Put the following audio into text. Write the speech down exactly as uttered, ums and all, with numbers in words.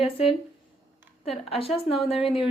असेल. तर अशाच नवनवीन.